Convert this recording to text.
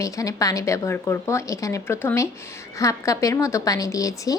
এখানে পানি ব্যবহার করব। এখানে প্রথমে হাফ কাপের মতো পানি দিয়েছি।